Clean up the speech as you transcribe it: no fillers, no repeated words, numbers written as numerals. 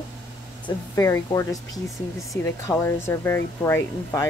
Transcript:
It's a very gorgeous piece, and you can see the colors are very bright and vibrant.